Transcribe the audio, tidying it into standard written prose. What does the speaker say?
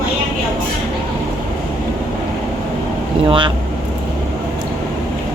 ยวบ